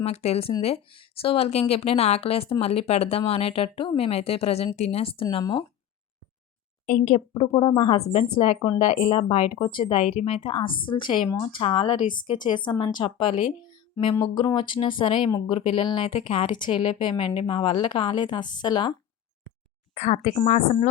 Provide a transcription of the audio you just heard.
మాకు తెలిసిందే. సో వాళ్ళకి ఇంకెప్పుడైనా ఆకలేస్తే మళ్ళీ పెడదాము అనేటట్టు మేమైతే ప్రజెంట్ తినేస్తున్నాము. ఇంకెప్పుడు కూడా మా హస్బెండ్స్ లేకుండా ఇలా బయటకు వచ్చే ధైర్యం అయితే అస్సలు చేయము. చాలా రిస్క్ చేసామని చెప్పాలి. మేము ముగ్గురం వచ్చినా సరే ఈ ముగ్గురు పిల్లల్ని అయితే క్యారీ చేయలేకపోయామండి. మా వల్ల కాలేదు అస్సలు. కార్తీక మాసంలో.